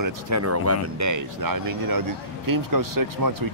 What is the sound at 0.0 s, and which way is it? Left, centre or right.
Speech, right.